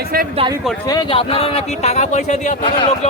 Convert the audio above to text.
দাবি করছে যে আপনারা নাকি টাকা পয়সা দিয়ে আপনারা লোক।